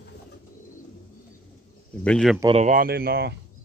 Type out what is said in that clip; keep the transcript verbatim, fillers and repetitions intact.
Będzie parowany na.